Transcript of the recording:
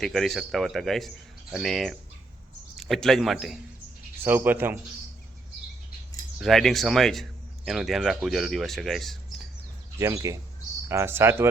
કરી શકતા હોતા ગાઈસ. અને એટલા જ માટે સૌપ્રથમ રાઇડિંગ સમયે જ એનું ધ્યાન રાખવું જરૂરી હોય છે ગાઈસ. જેમ કે આ 7.